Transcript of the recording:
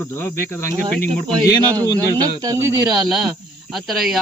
ಬೇಕಾದ್ರೆ ಹಂಗೆ ಪೆಂಡಿಂಗ್ ಮಾಡ್ಕೊಂಡು ಏನಾದ್ರೂ ಒಂದು ಹೇಳ್ತಾ ತಂದಿದ್ದೀರಾ ಅಲ್ಲ, ಆ ಥರ.